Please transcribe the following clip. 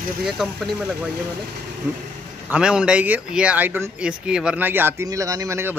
ये भैया कंपनी में लगवाई है मैंने। हमें हुंडई की ये I don't इसकी वरना की आती नहीं लगानी। मैंने कहा।